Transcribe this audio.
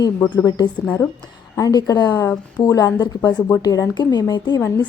బొట్లు పెట్టేస్తున్నారు. అండ్ ఇక్కడ పూలు అందరికీ పసుపు బొట్టు వేయడానికి మేమైతే ఇవన్నీ.